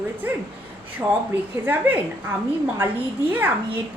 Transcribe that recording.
করেছেন, সব রেখে যাবেন, আমি মালি দিয়ে আমি এর।